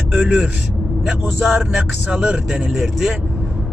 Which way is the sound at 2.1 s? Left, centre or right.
Centre.